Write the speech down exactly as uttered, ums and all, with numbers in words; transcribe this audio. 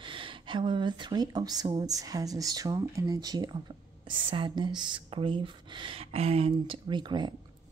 However, Three of Swords has a strong energy of sadness, grief, and regret.